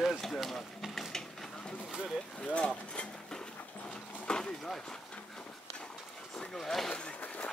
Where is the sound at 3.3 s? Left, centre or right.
Left.